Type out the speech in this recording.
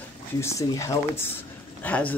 If you see how it's has